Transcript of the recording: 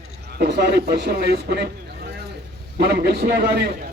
ఒకసారి పరిశీలన చేసుకుని మనం గెలిచినా కానీ.